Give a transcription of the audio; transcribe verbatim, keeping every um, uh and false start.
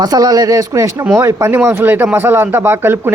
మసాలాలు అయితే వేసుకునేసినాము. ఈ పంది మాంసంలో అయితే మసాలా అంతా బాగా కలుపుకునే.